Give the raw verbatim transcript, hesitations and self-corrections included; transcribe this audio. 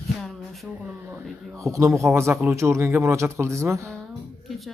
Yarim yosh o'g'lim bor edi. Huquqni muhofaza qiluvchi organga murojaat qildingizmi? Ha, kecha.